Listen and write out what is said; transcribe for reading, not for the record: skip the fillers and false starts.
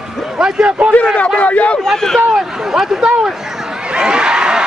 Right there, Get in there, Mario. Watch him throw it. Watch him throw it.